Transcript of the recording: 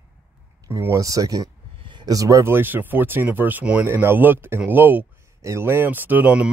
Give me 1 second. It's Revelation 14 and verse 1. And I looked, and lo, a lamb stood on the